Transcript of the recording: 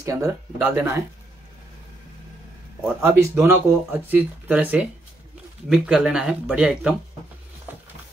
इसके अंदर डाल देना है। और अब इस दोनों को अच्छी तरह से मिक्स कर लेना है, बढ़िया एकदम।